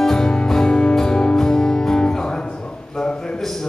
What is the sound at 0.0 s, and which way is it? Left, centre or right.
Music, centre.